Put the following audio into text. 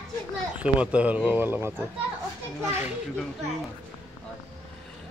সে মারতে পারবো, ভালা মাতো।